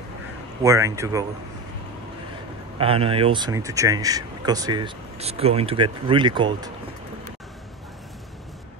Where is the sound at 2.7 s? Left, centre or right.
Centre.